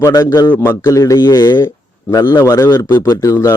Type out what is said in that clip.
படங்கள் மக்களிடையே நல்ல வரவேற்பை பெற்றிருந்தாலும்.